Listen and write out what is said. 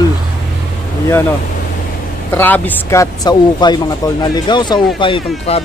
Yan o. Travis Scott sa ukay mga tol. Naligaw sa ukay itong Travis.